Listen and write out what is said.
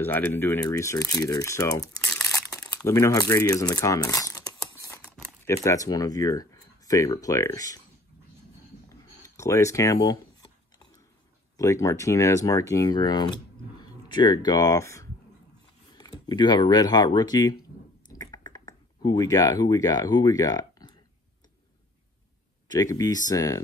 I didn't do any research either, so let me know how great he is in the comments if that's one of your favorite players. Calais Campbell, Blake Martinez, Mark Ingram, Jared Goff. We do have a red hot rookie. Who we got? Who we got? Who we got? Jacob Eason.